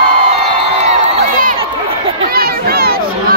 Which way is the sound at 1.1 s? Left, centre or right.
Right.